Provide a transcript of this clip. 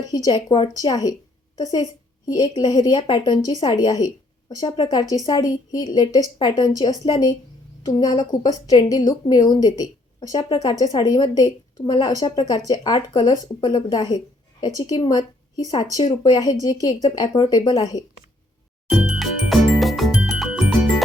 ही जॅकवॉर्डची आहे. तसेच ही एक लहरिया पॅटर्नची साडी आहे. अशा प्रकारची साडी ही लेटेस्ट पॅटर्नची असल्याने तुम्हाला खूपच ट्रेंडी लुक मिळवून देते. अशा प्रकारच्या साडीमध्ये तुम्हाला अशा प्रकारचे 8 कलर्स उपलब्ध आहेत. याची किंमत ही 700 रुपये आहे, जे की एकदम अफोर्डेबल आहे.